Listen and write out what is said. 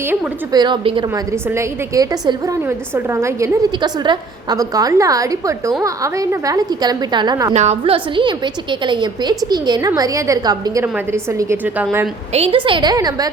ஏன் முடிஞ்சு போயிடும் அப்படிங்கிற மாதிரி சொல்ல, இதை கேட்ட செல்வராணி வந்து சொல்கிறாங்க, என்ன ரித்திகா சொல்கிற, அவள் காலில் அடிபட்டும் அவள் என்ன வேலைக்கு கிளம்பிட்டாளா? நான் அவ்வளோ சொல்லி என் பேச்சு கேட்கல, என் பேச்சுக்கு இங்கே என்ன மரியாதை இருக்கா அப்படிங்கிற மாதிரி சொல்லிக்கிட்டு இருக்காங்க. இந்த சைடு நம்ம